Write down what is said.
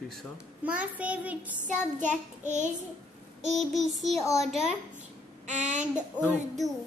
My favorite subject is ABC order and Urdu.